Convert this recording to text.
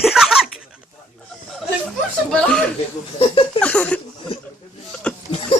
Puxa, баран!